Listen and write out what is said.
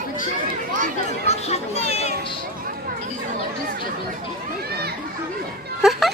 For children to visit Kiwoom Village. It is the largest children's playground in Korea.